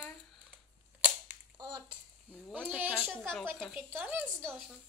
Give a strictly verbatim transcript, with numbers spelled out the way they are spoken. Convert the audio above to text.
Вот. У нее Вот такая еще какой-то куколка. Питомец должен.